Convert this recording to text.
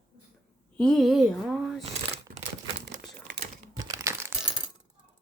이게, 아, 씨.